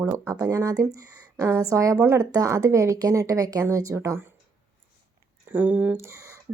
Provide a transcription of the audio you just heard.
അപ്പോൾ ഞാനാദ്യം soya ball എടുത്ത് അത് വേവിക്കാനായിട്ട് വെക്കാമെന്ന് വെച്ചു കേട്ടോ.